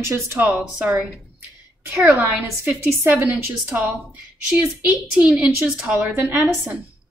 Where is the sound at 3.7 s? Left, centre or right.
Centre.